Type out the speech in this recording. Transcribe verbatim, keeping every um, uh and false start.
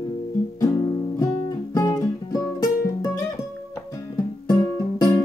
(no speech)